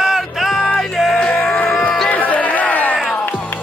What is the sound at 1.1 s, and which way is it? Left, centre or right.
Music, centre.